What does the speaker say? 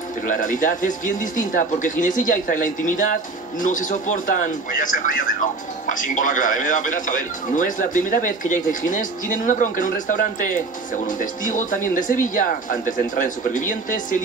Pero la realidad es bien distinta porque Ginés y Yaiza en la intimidad no se soportan. Pues ella se reía de no, así por la clara, me da pena hasta de él. No es la primera vez que Yaiza y Ginés tienen una bronca en un restaurante. Según un testigo también de Sevilla, antes de entrar en Supervivientes se